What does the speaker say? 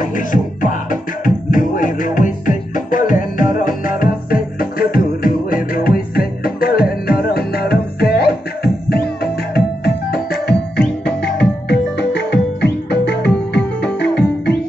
Ruwai ruwai se, bole norom norom se, khudu ruwai ruwai se, bole norom norom se.